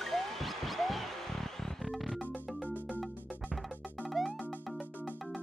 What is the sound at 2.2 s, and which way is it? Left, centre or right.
Music, right.